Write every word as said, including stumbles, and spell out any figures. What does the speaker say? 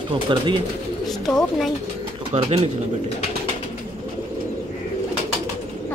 Stop कर दिए? Stop नहीं। तो कर देनी थी ना बेटे।